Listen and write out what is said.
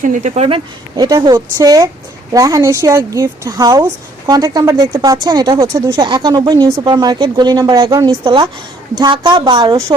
নিতে পারবেন। এটা হচ্ছে Raihan Asia gift house. Contact number দেখতে পাচ্ছেন। এটা হচ্ছে 291 new super market, গলি নাম্বার 11, নিচতলা, ঢাকা 1200।